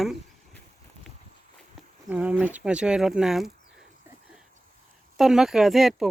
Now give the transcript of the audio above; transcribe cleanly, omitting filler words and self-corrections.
ำ มาช่วยรดน้ำ ต้นมะเขือเทศปลูก